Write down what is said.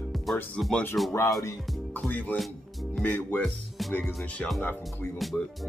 Versus a bunch of rowdy Cleveland Midwest niggas and shit. I'm not from Cleveland, but